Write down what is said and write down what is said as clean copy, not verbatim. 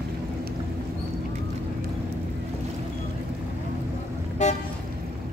(no speech)